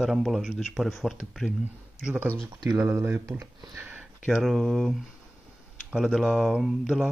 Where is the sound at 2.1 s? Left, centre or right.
Right.